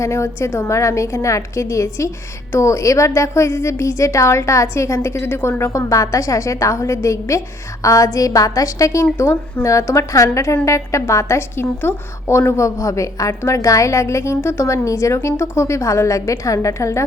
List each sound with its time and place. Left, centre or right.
0.0 s a woman's voice: left